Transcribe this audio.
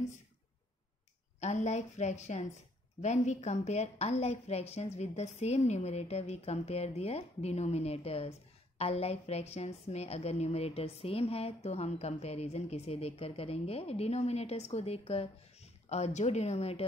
Unlike fractions, when we compare unlike fractions with the same numerator, we compare their denominators. Unlike fractions में अगर numerator same है तो हम comparison किसे देखकर करेंगे? डिनोमिनेटर्स को देखकर। और जो डिनोमिनेटर